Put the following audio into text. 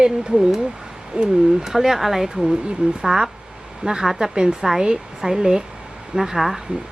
เป็นถุงอิ่มเขาเรียกอะไรถุงอิ่มซับนะคะ จะเป็นไซส์เล็กนะคะ